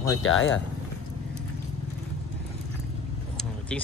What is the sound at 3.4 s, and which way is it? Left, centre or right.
Vehicle, centre.